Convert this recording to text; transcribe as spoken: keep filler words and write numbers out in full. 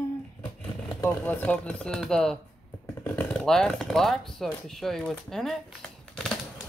Hope, let's hope this is the last box so I can show you what's in it.